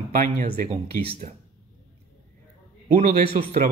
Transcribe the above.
Campañas de conquista. Uno de esos trabajos.